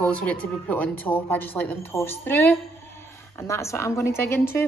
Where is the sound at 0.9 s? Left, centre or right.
Centre.